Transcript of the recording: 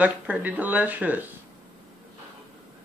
Looks pretty delicious.